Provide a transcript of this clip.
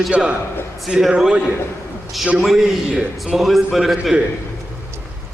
Життя ці герої, щоб ми її змогли зберегти.